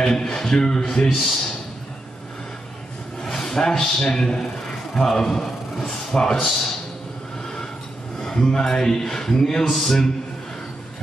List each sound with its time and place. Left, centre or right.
0.0 s a man's voice: centre
1.0 s a man's voice: centre
3.2 s a man's voice: centre
8.2 s a man's voice: centre